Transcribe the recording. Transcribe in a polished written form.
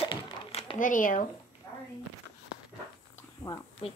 Video. Well, we.